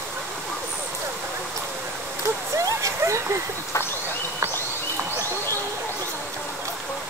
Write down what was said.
そっち？